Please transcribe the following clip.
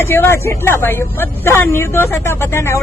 જેવા જેટલા ભાઈઓ બધા નિર્દોષ હતા, બધાને.